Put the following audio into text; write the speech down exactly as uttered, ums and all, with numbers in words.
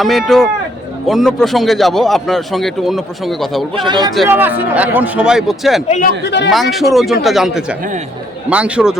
আমি একটু অন্য প্রসঙ্গে যাব, আপনার সঙ্গে একটু অন্য প্রসঙ্গে কথা বলবো। সেটা হচ্ছে এখন সবাই বলছেন মাংসর ওজনটা জানতে চায়, মাংসর ওজন।